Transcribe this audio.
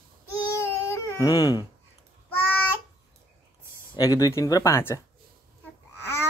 1 2 3 ପରେ 5।